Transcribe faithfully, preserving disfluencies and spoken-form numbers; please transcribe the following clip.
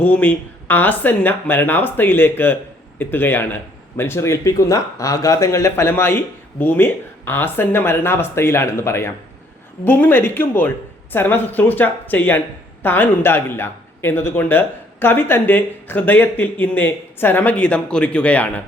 ഭൂമി ആസന്ന മരണാവസ്ഥയിലേക്ക് എത്തുകയാണ്. മനുഷ്യർ ഏൽപ്പിക്കുന്ന ആഘാതങ്ങളുടെ ഫലമായി ഭൂമി ആസന്ന മരണാവസ്ഥയിലാണെന്ന് പറയാം. ഭൂമി മരിക്കുമ്പോൾ ചരമ ശുശ്രൂഷ ചെയ്യാൻ താനുണ്ടാകില്ല എന്നതുകൊണ്ട് കവി തന്റെ ഹൃദയത്തിൽ ഇന്നേ ചരമഗീതം കുറിക്കുകയാണ്.